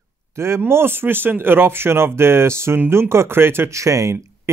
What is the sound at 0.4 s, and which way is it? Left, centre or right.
Speech, right.